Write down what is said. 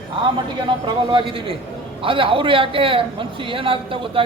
ಆ ಮಟ್ಟಿಗೆ ನಾವು ಪ್ರಬಲವಾಗಿದ್ದೀವಿ. ಆದರೆ ಅವರು ಯಾಕೆ ಮನಸ್ಸು ಏನಾಗುತ್ತೆ ಗೊತ್ತಾಗ.